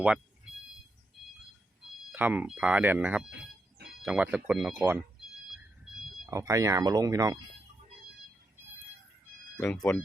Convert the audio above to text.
วัด ถ้ำผาแด่นนะครับ จังหวัดสกลนคร เอาไผ่หญ้ามาลงพี่น้อง เบิ่งฝน